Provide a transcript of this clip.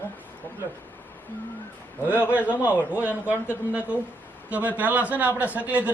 Complete. હવે ભાઈ જમાવટ હોય એનું કારણ કે તમને કહું કે ભાઈ પહેલા છે ને આપણે સકલી.